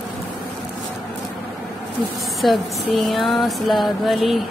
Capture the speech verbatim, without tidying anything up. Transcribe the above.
कुछ सब्जियां सलाद वाली।